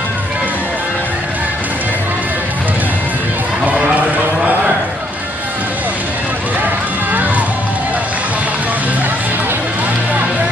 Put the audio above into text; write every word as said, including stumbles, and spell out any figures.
Over, under, over, under.